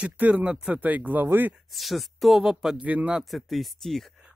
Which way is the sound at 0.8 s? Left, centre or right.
Right.